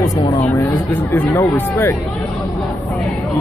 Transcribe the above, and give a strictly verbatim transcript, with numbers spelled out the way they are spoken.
What's going on, man? It's, it's, it's no respect.